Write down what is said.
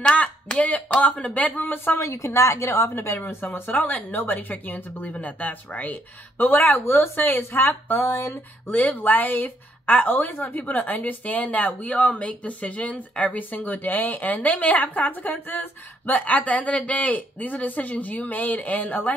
Not get it off in the bedroom with someone, you cannot get it off in the bedroom with someone. So don't let nobody trick you into believing that that's right. But what I will say is have fun, live life. I always want people to understand that we all make decisions every single day, and they may have consequences, but at the end of the day, these are decisions you made, and a life.